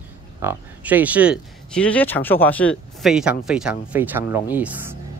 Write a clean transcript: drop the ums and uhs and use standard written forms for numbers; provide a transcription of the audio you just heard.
啊，所以是其实这个长寿花是非常非常非常容易死。